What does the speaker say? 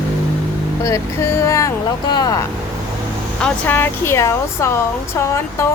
เปิดเครื่องแล้วก็ เอาชาเขียว2ช้อนโต๊ะ